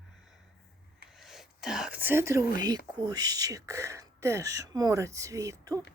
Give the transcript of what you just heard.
Так, це другий кущик. Теж море цвіту.